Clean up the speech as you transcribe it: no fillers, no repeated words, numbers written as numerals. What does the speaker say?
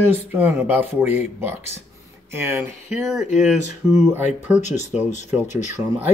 Is, I don't know, about 48 bucks. And here is who I purchased those filters from. I